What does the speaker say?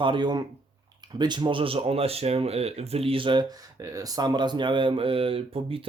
Akwarium. Być może, że ona się wyliże. Sam raz miałem pobite.